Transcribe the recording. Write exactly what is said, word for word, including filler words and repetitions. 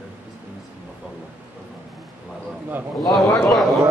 Allahu Akbar.